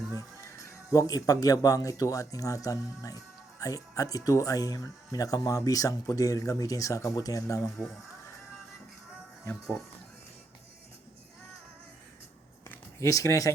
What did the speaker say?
Huwag ipagyabang ito at ingatan na at ito ay pinakamabisang poder gamitin sa kabutihan lamang po. Yan po. Yes, sa.